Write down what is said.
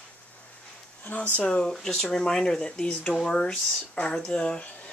And also, just a reminder that these doors are the